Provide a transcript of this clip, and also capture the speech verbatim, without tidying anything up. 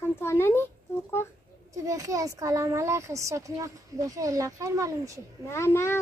کم تا ننی تو کخ. تو بیخی از کلام علیه از شکل بیخی الله خیر معلوم شی. نه نه.